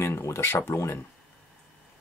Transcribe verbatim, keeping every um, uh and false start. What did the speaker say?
Oder Schablonen.